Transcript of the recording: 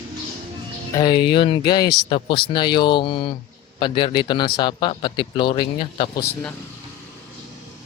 Ayun guys, tapos na yung pader dito ng sapa, pati flooring niya, tapos na.